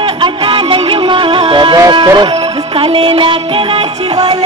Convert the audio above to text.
اٹاله یمه. شاباش کرو. ستا لیلا کراچي.